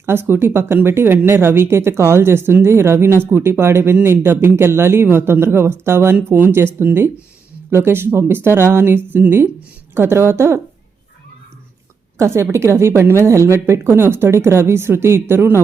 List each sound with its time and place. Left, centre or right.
0.0 s speech: right
7.7 s speech: right
12.1 s speech: right